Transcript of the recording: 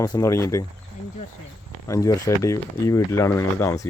താമസം തുടങ്ങിയിട്ട്? 5 വർഷമായി. 5 വർഷമായിട്ട് ഈ വീട്ടിലാണ് നിങ്ങൾ താമസിക്കുന്നത്.